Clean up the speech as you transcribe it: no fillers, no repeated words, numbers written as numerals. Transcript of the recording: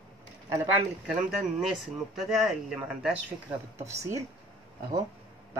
أنا بعمل الكلام ده للناس المبتدئه اللي ما عندهاش فكرة بالتفصيل اهو.